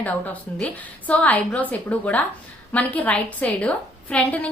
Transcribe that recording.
Doubt వస్తుంది. So eyebrows ఎప్పుడు కూడా మనకి right side front.